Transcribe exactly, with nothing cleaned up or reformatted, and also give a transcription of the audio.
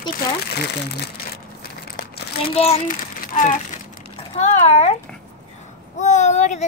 Sticker. And then our car. Whoa, look at this.